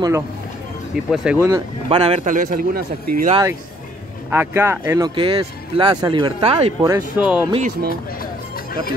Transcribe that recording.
Y pues según van a ver tal vez algunas actividades acá en lo que es Plaza Libertad, y por eso mismo, rápido.